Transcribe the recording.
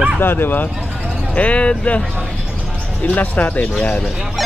Ganda, di ba? And yung last natin, ayan.